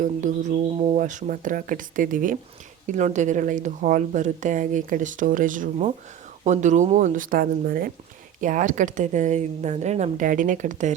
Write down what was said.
ಒಂದು room, washroom ಹತ್ರ ಕಟ್ಟಿಸ್ತಿದ್ದೀವಿ. ಇಲ್ಲಿ ನೋಡ್ತಾ ಇದ್ದೀರಲ್ಲ, ಇದು ಹಾಲ್ ಬರುತ್ತೆ. ಹಾಗೆ ಈ ಕಡೆ ಸ್ಟೋರೇಜ್ ರೂಮು, ಒಂದು ರೂಮು, ಒಂದು ಸ್ನಾನದ ಮನೆ. ಯಾರು ಕಟ್ತಾ ಇದ್ದಾರೆ ಇದನ್ನ ಅಂದರೆ ನಮ್ಮ ಡ್ಯಾಡಿನೇ ಕಟ್ತಾ.